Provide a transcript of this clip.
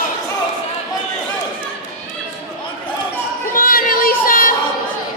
Come on, Elisa.